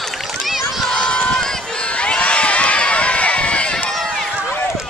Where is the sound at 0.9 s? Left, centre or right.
Centre.